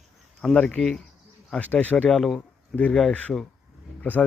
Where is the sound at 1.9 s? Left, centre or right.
Centre.